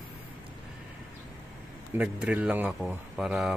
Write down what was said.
Nag-drill lang ako para